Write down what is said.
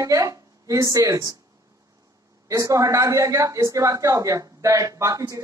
He says, इसको हटा दिया गया। इसके बाद क्या हो गया, दैट, बाकी चीजें।